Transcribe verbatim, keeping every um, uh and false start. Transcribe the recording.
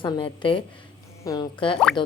സമയത്ത് നമുക്ക്.